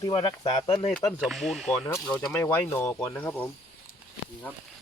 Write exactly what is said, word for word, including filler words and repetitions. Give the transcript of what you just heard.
ที่ว่ารักษาต้นให้ต้นสมบูรณ์ก่อนนะครับ เราจะไม่ไว้หน่อก่อนนะครับผม นี่ครับ